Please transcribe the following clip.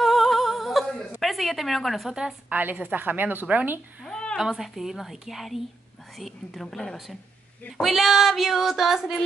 Parece que ya terminaron con nosotras. Ale se está jameando su brownie. Vamos a despedirnos de Kiari. Así, interrumpe la grabación. We love you. Todo va a salir.